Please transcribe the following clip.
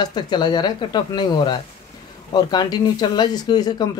तक चला जा रहा है, कट ऑफ नहीं हो रहा है और कंटिन्यू चल रहा है, जिसकी वजह से।